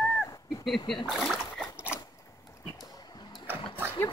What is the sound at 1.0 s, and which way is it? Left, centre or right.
Speech, centre.